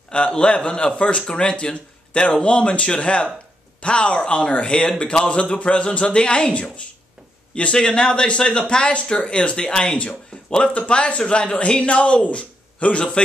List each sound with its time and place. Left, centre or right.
0.3 s speech: left
7.8 s speech: centre; by 13.0 s left